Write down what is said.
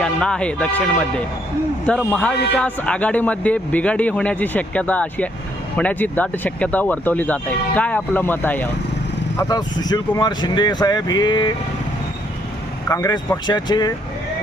यांना आहे दक्षिणमध्ये, तर महाविकास आघाडीमध्ये बिघाडी होण्याची शक्यता, अशी होण्याची दाट शक्यता वर्तवली जात आहे. काय आपलं मत आहे यावर? आता सुशीलकुमार शिंदे साहेब हे काँग्रेस पक्षाचे.